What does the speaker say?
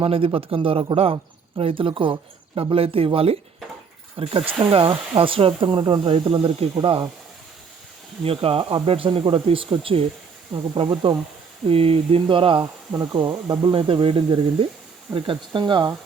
పథకం ద్వారా కూడా రైతులకు డబ్బులు అయితే ఇవ్వాలి. మరి ఖచ్చితంగా రాష్ట్ర వ్యాప్తంగా ఉన్నటువంటి రైతులందరికీ కూడా ఈ యొక్క అప్డేట్స్ అన్ని కూడా తీసుకొచ్చి మనకు ప్రభుత్వం దీని ద్వారా మనకు డబ్బులను అయితే వేయడం జరిగింది. మరి ఖచ్చితంగా.